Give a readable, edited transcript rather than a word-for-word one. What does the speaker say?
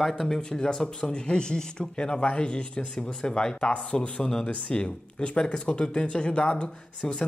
Vai também utilizar essa opção de registro, renovar registro, e assim você vai estar solucionando esse erro. Eu espero que esse conteúdo tenha te ajudado. Se você